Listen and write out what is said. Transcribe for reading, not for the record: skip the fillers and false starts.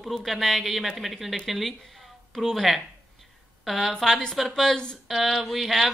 Prove करना है कि ये मैथमेटिकल इंडक्शनली प्रूव है। For this purpose we have